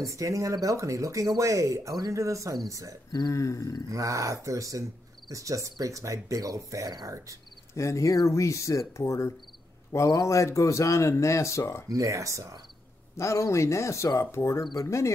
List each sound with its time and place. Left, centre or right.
0.0 s speech: right
3.1 s speech: left
3.3 s speech: left
3.9 s speech: right
7.7 s speech: left
11.9 s speech: right
13.2 s speech: left